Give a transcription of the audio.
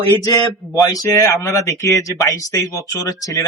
এই যে বয়সে আপনারা দেখে যে 22-23 বছরের ছেলেরা।